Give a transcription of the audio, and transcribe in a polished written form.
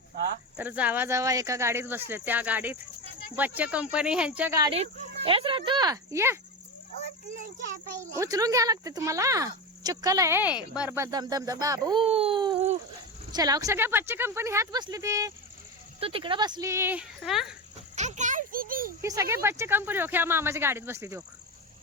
तर जावा जावा एका गाडीत बसले, त्या गाडीत बच्चे कंपनी ह्यांच्या गाडीत. एच राहतो या. उचलून घ्या लागते तुम्हाला, चिक्कल आहे. बर बर, दम दम दम बाबू. चला, सगळ्या बच्चे कंपनी ह्यात बसली. ते तू तिकडे बसली. हा, ही सगळे बच्चे कंपनी ह्या मामाच्या गाडीत बसली ती.